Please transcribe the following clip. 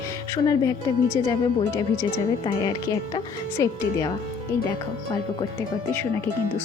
সোনার ব্যাগটা ভিজে যাবে, বইটা ভিজে যাবে, তাই আর কি একটা সেফটি দেওয়া। এই দেখো গল্প করতে করতে সোনাকে কিন্তু।